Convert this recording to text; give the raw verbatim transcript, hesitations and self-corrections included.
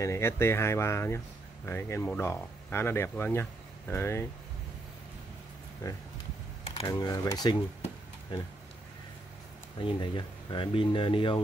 Này, này ét tê hai ba nhé. Đấy, em màu đỏ khá là đẹp các bác nhá. Đấy. Đấy. Hàng vệ sinh đây này. Các nhìn thấy chưa? Đấy, pin neon.